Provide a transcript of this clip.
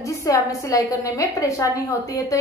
जिससे हमें सिलाई करने में परेशानी होती है। तो